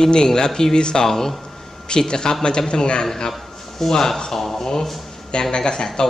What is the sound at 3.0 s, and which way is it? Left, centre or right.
Speech, centre.